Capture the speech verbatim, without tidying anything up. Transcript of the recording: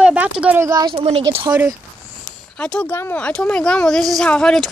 We're about to go to guys when it gets harder. I told grandma, I told my grandma this is how hard it's.